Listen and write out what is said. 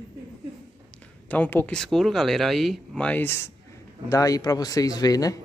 Tá um pouco escuro, galera, aí, mas dá aí pra vocês ver, né?